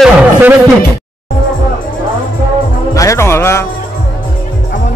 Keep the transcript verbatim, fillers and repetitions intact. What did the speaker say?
Seventeen. Naithok tongo.